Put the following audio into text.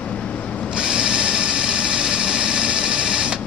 (no speech)